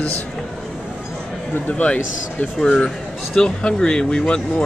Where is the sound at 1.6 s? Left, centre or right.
Left.